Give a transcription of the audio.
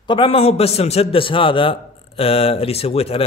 طبعا ما هو بس المسدس هذا اللي سويت عليه.